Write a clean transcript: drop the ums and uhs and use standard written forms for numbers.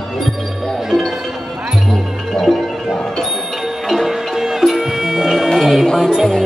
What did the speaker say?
มาเจอ